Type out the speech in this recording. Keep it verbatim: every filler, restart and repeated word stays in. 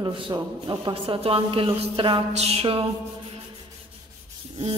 Lo so, ho passato anche lo straccio.